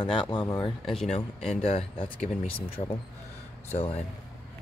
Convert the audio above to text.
On that lawnmower, as you know, and that's given me some trouble. So I'm